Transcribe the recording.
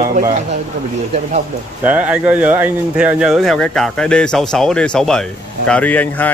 Có bánh thôi, còn mình gửi xe bên hông được. Đấy, anh có nhớ, anh nhớ theo cái cả cái D66, D67, cà ri anh 2.